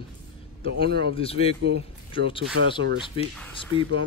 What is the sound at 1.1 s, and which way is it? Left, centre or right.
Speech, left.